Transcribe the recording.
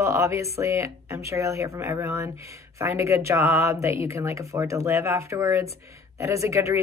Obviously, I'm sure you'll hear from everyone, find a good job that you can like afford to live afterwards. That is a good reason.